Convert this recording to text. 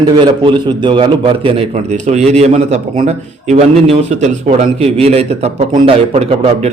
2000 police ఉద్యోగాలు భర్తీ అనేటువంటిది. సో ఏది ఏమైనా తప్పకుండా ఇవన్నీ న్యూస్ తెలుసుకోవడానికి వీలైతే తప్పకుండా ఎప్పటికప్పుడు అప్డేట్.